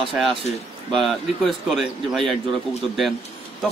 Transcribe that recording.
বাসায় আসে বা রিকোয়েস্ট করে যে ভাই এক জোড়া কবুতর দেন।